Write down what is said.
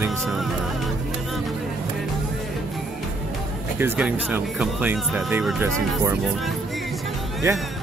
He was getting some complaints that they were dressing formal. Yeah.